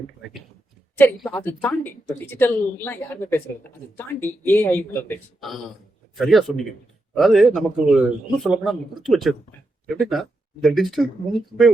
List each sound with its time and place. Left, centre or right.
0.9 s speech: centre